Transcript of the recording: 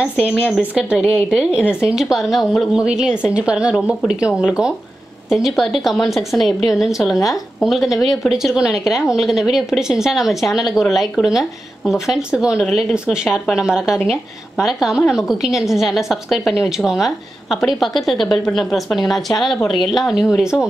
சேமியா biscuit ready ஆகிட்டு இதை செஞ்சு பாருங்கள். உங்களுக்கு உங்கள் வீட்லேயும் இதை செஞ்சு பாருங்கள், ரொம்ப பிடிக்கும் உங்களுக்கும். செஞ்சு பார்த்து கமெண்ட் செக்ஷனில் எப்படி வந்துன்னு சொல்லுங்கள். உங்களுக்கு இந்த வீடியோ பிடிச்சிருக்கும்னு நினைக்கிறேன். உங்களுக்கு இந்த வீடியோ பிடிச்சிருந்துச்சா நம்ம சேனலுக்கு ஒரு லைக் கொடுங்க. உங்கள் ஃப்ரெண்ட்ஸுக்கும் உங்கள் ரிலேட்டிவ்ஸ்க்கும் ஷேர் பண்ண மறக்காதீங்க. மறக்காமல் நம்ம குக்கிங் ஜங்ஷன் சேனலை சப்ஸ்கிரைப் பண்ணி வச்சுக்கோங்க. அப்படியே பக்கத்தில் இருக்க பெல் பட்டனை ப்ரெஸ் பண்ணிங்கன்னா சேனலில் போடுற எல்லா நியூ வீடியோஸும்.